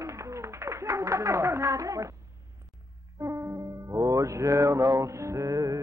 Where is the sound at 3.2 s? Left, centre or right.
Right.